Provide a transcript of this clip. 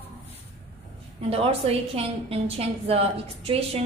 And also you can change the extraction.